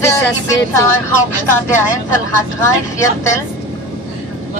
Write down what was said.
Ibiza, Hauptstadt der Insel, hat drei Viertel.